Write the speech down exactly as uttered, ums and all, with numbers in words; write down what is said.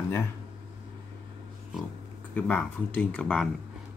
Nhé. Cái bảng phương trình các bạn.